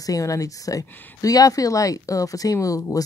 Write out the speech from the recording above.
Saying what I need to say. Do y'all feel like Fatima was